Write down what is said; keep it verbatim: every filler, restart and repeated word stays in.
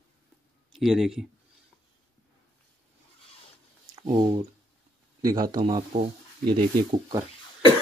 ये देखिए, और दिखाता हूँ मैं आपको। ये देखिए कुकर।